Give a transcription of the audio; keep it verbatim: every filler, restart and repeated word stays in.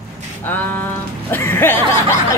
Ah.